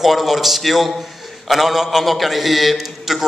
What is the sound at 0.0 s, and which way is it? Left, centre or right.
A man's voice, centre.